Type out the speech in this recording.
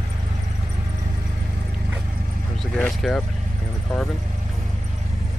There's the gas cap and the carbon.